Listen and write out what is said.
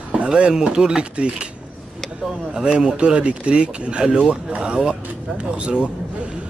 هذايا ال moteur électrique، هذايا moteur électrique، نحلوه، ها هو نخسروه.